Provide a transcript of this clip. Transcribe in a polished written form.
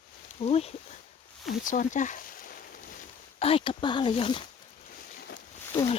อุ้ย ออนซอนจ้า อ้ายกะปลาเลยยอน Tuolla.